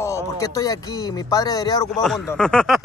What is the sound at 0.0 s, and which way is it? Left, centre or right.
Speech, centre.